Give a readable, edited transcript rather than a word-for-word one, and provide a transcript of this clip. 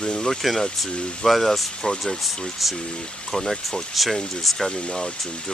Been looking at various projects which Connect for Change is carrying out in